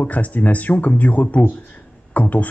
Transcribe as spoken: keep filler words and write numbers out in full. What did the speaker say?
Procrastination comme du repos. Quand on